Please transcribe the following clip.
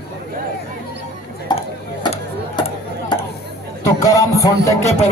Tukaram Sontakke.